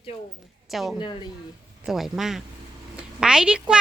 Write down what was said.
จง กินนารี สวยมาก ไปดีกว่า